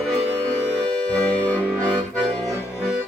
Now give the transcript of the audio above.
(no speech)